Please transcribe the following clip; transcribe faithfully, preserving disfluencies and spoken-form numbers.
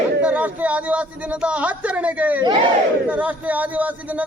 ಅಂತಾರಾಷ್ಟ್ರೀಯ ಆದಿವಾಸಿ ದಿನದ ಆಚರಣೆಗೆ, ಅಂತಾರಾಷ್ಟ್ರೀಯ ಆದಿವಾಸಿ ದಿನದ.